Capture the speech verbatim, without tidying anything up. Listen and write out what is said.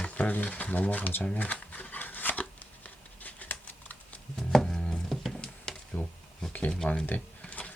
빨리 넘어가자면 음, 요 이렇게 많은데.